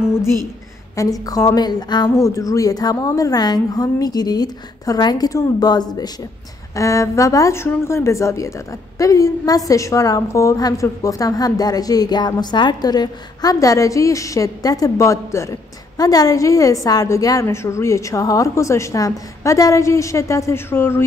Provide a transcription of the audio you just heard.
عمودی، یعنی کامل عمود روی تمام رنگ ها می‌گیرید تا رنگتون باز بشه و بعد شروع می‌کنید به زاویه دادن. ببینید من سشوارم، خب همینطور که گفتم هم درجه گرم و سرد داره، هم درجه شدت باد داره. من درجه سرد و گرمش رو روی 4 گذاشتم و درجه شدتش رو روی